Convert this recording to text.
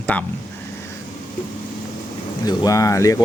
ต่ำ หรือว่าเรียก